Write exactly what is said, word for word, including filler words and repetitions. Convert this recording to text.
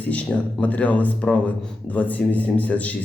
Січня матеріали справи двадцять сім вісімдесят шість.